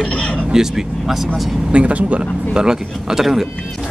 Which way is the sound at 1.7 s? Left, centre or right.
Right.